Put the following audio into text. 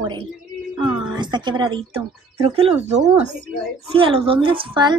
Por él. Ah, está quebradito. Creo que los dos. Sí, a los dos les falta.